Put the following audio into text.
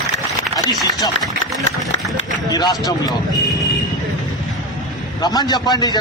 అది సిస్టమ్ ఈ రాష్ట్రంలో. రమ్మని చెప్పండి.